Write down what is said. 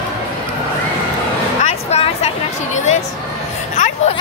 I Spice, I can actually do this. I put.